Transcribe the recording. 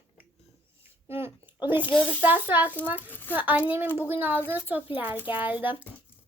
Onu izledikten sonra aklıma annemin bugün aldığı toplar geldi.